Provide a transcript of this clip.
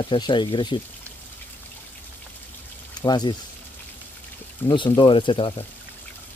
Așa e greșit. V-am zis, nu sunt două rețete la fel.